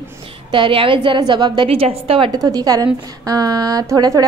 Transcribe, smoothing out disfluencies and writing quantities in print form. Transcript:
तर यावेळेस जरा जबाबदारी जास्त वाटत होती, कारण थोड्या थोड्या.